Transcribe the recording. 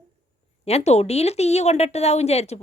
ഞാൻ തൊടിയിൽ തീ കൊണ്ടിട്ടതാവും വിചാരിച്ചു.